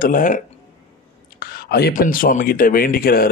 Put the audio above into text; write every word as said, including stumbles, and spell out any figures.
ஐயப்பன் சுவாமி கிட்ட வேண்டிக்கிறாரு.